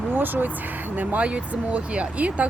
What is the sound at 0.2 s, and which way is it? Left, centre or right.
Speech, right.